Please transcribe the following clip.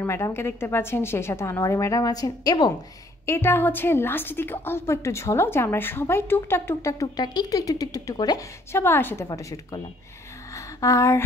ম্যাডামকে দেখতে পাচ্ছেন, সেই সাথে আনোয়ারি ম্যাডাম আছেন। এবং এটা হচ্ছে লাস্টের দিকে অল্প একটু ঝলক যে আমরা সবাই টুকটাক টুকটাক টুকটাক একটু একটু একটু একটু একটু করে সবার সাথে ফটোশ্যুট করলাম। আর